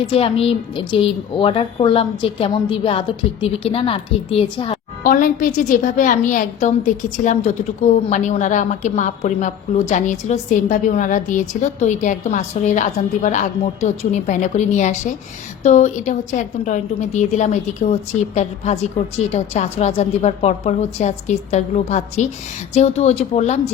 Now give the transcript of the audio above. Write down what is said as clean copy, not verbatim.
যে আমি যেই অর্ডার করলাম যে কেমন দিবে, আদৌ ঠিক দিবে কিনা, না ঠিক দিয়েছে। অনলাইন পেজে যেভাবে আমি একদম দেখেছিলাম, যতটুকু মানে ওনারা আমাকে মাপ পরিমাপগুলো জানিয়েছিল সেমভাবে ওনারা দিয়েছিল। তো এটা একদম আসরের আজান দিবার আগ মুহূর্তে হচ্ছে উনি ব্যানা করে নিয়ে আসে। তো এটা হচ্ছে একদম ড্রয়িং রুমে দিয়ে দিলাম। এদিকে হচ্ছে ইফতার ভাজি করছি, এটা হচ্ছে আসর আজান দিবার পরপর হচ্ছে আজকে ইফতারগুলো ভাজছি। যেহেতু ওই যে বললাম।